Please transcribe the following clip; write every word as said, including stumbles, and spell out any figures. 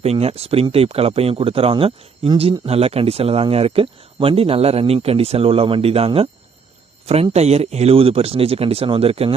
Spring type கலப்பையும் கொடுத்துறாங்க. Engine நல்ல கண்டிஷனில் தாங்க இருக்குது. வண்டி நல்ல ரன்னிங் கண்டிஷனில் உள்ள வண்டி தாங்க. ஃப்ரண்ட் டயர் எழுபது பர்சன்டேஜ் கண்டிஷன் வந்திருக்குங்க.